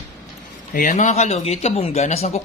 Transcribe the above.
Ayan mga kalugit, kabungga, nasangkok.